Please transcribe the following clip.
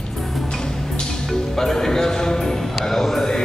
Para este caso, a la hora de